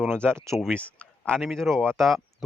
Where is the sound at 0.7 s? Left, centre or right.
Left.